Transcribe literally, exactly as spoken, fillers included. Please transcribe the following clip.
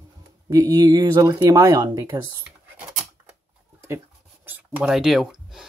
You, you use a lithium ion because it's what I do.